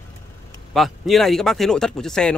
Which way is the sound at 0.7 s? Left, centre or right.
Centre.